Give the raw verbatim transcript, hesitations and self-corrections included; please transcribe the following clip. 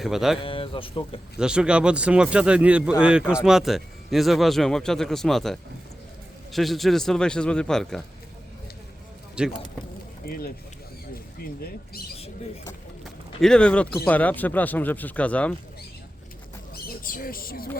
Chyba, tak? Nie, za sztukę. Za sztukę, albo to są łapciate nie, bo, y, kosmate. Nie zauważyłem, łapciate kosmate. sześćdziesiąt cztery, sto dwadzieścia złotych parka. Dzięki. Ile pindy? Ile wywrotków para? Przepraszam, że przeszkadzam. trzydzieści złotych.